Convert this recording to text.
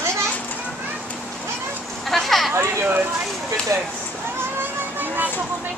How you doing? Good, thanks. You have to hold my